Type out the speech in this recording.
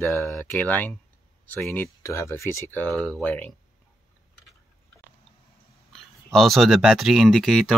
The Kline, so you need to have a physical wiring. Also, the battery indicator.